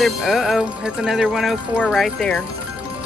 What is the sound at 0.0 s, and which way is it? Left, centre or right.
Speech, centre.